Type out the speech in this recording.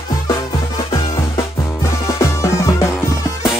(no speech)